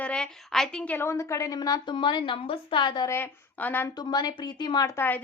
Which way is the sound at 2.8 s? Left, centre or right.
Left.